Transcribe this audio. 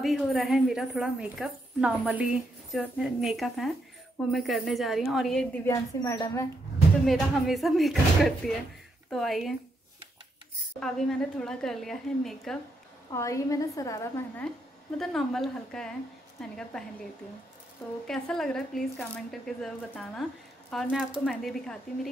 अभी हो रहा है मेरा थोड़ा मेकअप, नॉर्मली जो मेकअप है वो मैं करने जा रही हूँ। और ये दिव्यांशी मैडम है जो मेरा हमेशा मेकअप करती है। तो आइए, अभी मैंने थोड़ा कर लिया है मेकअप और ये मैंने शरारा पहना है, मतलब नॉर्मल हल्का है, मैंने कहा पहन लेती हूँ। तो कैसा लग रहा है प्लीज़ कमेंट करके ज़रूर बताना। और मैं आपको मेहंदी दिखाती हूँ मेरी।